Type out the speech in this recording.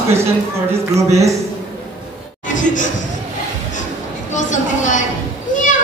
Question for this group is. It goes something like.